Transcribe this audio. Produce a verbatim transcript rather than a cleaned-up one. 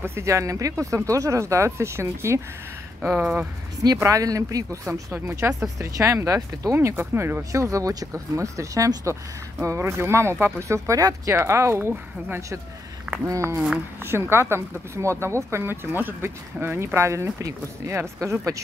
С идеальным прикусом тоже рождаются щенки э, с неправильным прикусом, что мы часто встречаем, да, в питомниках, ну или вообще у заводчиков мы встречаем, что э, вроде у мамы, у папы все в порядке, а у, значит, щенка там, допустим, у одного в помете может быть э, неправильный прикус. Я расскажу, почему.